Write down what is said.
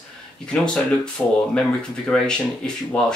You can also look for memory configuration while